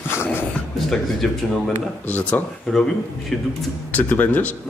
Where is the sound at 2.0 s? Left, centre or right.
Centre.